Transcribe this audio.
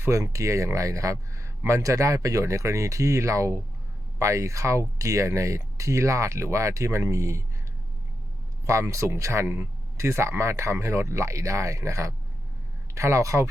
ฟืองเกียร์อย่างไรนะครับ มันจะได้ประโยชน์ในกรณีที่เรา ไปเข้าเกียร์ในที่ลาดหรือว่าที่มันมี ความสูงชันที่สามารถทำให้รถไหลได้นะครับ ถ้าเราเข้า